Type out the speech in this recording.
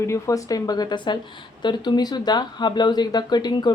Video first time बघत असाल तर तुम्हीसुद्धा हा ब्लाऊज एकदा कटिंग करून.